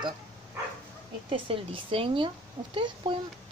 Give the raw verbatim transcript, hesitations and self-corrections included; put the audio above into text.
Este es el diseño. Ustedes pueden